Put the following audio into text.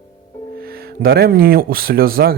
Даремні у сльозах.